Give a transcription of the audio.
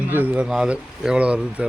5, இதில் 4. எவ்வளோ வருது தெரியல.